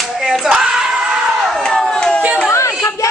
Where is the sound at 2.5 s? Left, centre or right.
Left.